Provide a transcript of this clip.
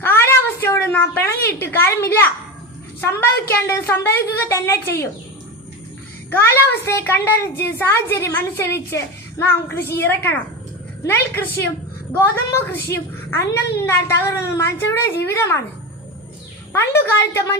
കാലാവസ്ഥയോട് നാം പിണങ്ങിയിട്ട് കാര്യമില്ല. സംഭവിക്കേണ്ടത് സംഭവിക്കുക തന്നെ ചെയ്യും. കാലാവസ്ഥയെ കണ്ടറിഞ്ഞ് സാഹചര്യം അനുസരിച്ച് നാം കൃഷി ഇറക്കണം. നെൽകൃഷിയും ഗോതമ്പ് കൃഷിയും അന്നം നിന്നാൽ തകരുന്നത് മനുഷ്യരുടെ ജീവിതമാണ്. പണ്ടുകാലത്തെ.